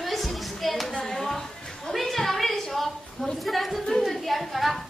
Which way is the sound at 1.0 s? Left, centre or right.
Centre.